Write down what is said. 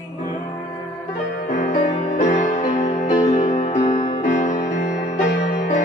(no speech)